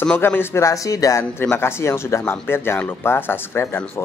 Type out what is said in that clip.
Semoga menginspirasi dan terima kasih yang sudah mampir. Jangan lupa subscribe dan follow.